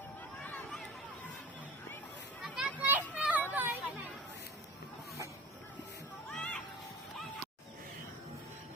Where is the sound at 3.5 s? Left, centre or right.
Right.